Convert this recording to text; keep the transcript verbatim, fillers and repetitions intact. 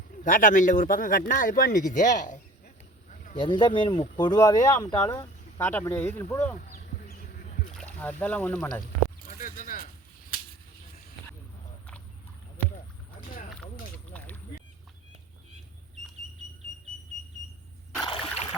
காட்டா மீனில் ஒரு பக்கம் கட்டினா அது பண்ணி நிற்கிது. எந்த மீன் கொடுவாவே அமிட்டாலும் காட்டா மீன் இழுத்துன்னு போடும். அதெல்லாம் ஒன்றும் பண்ணாது.